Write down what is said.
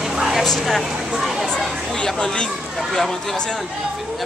Y ap chita kote lè sa? Wi, y ap an liy, y ap antre, paske an liy y ap fè. Y ap.